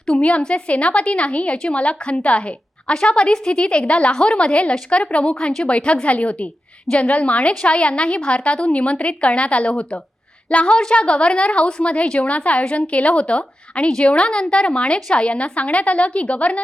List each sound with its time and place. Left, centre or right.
0.0 s a woman's voice: left
5.4 s a woman's voice: centre